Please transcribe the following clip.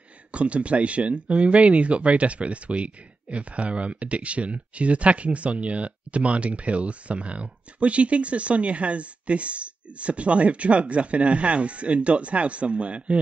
contemplation. I mean, Rainie's got very desperate this week of her addiction. She's attacking Sonia, demanding pills somehow. Well, she thinks that Sonia has this supply of drugs up in her house, in Dot's house somewhere.